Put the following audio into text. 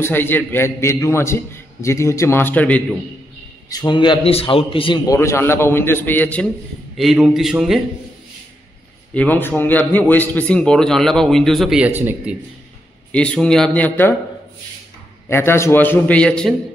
সাইজের বেডরুম আছে, যেটি হচ্ছে মাস্টার বেডরুম। সঙ্গে আপনি সাউথ ফেসিং বড় জানলা বা উইন্ডোজ পেয়ে যাচ্ছেন এই রুমটির সঙ্গে, এবং সঙ্গে আপনি ওয়েস্ট ফেসিং বড় জানলা বা উইন্ডোজও পেয়ে যাচ্ছেন একটি। এর সঙ্গে আপনি একটা অ্যাটাচ ওয়াশরুম পেয়ে যাচ্ছেন।